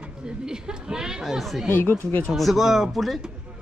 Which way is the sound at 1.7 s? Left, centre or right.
Left.